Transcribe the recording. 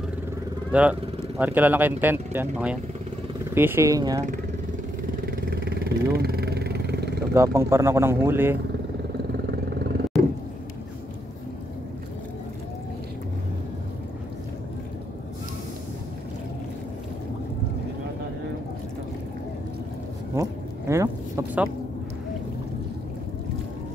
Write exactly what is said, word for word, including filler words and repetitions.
Dara, arkila lang kayong tent yan, mga yan. Fishing yan. Yun. So, gapang pa rin ako ng huli. Oh, ayun oh, sap-sap.